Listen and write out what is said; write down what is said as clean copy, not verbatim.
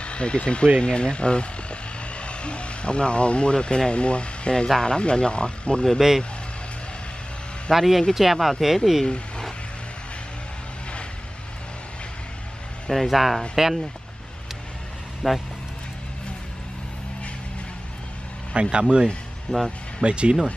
Đây cây sanh quê anh em nhé. Ừ. Ông nào mua được cây này mua. Cây này già lắm, nhỏ nhỏ, một người bê. Ra đi anh cứ che vào thế thì cây này già ten. Đây. Hoành 80. Vâng. 79 rồi.